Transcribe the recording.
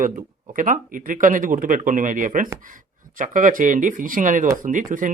వద్దు, ఓకేనా? ఈ ట్రిక్ అనేది గుర్తుపెట్టుకోండి my dear friends. చక్కగా చేయండి, ఫినిషింగ్ అనేది వస్తుంది. చూసేయండి.